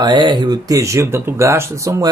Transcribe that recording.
O TG um tanto gasta, são moedas.